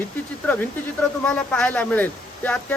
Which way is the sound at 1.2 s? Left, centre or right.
Centre.